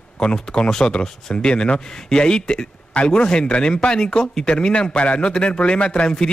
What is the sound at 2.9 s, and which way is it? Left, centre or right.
A man's voice, left.